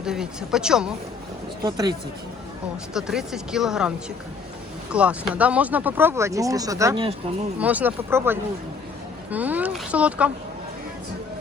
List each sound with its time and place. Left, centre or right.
0.0 s speech: centre
2.9 s speech: centre
7.6 s speech: centre